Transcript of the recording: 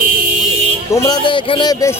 তোমরা যে এখানে বেশ।